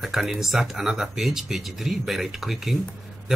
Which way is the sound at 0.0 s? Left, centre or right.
Centre.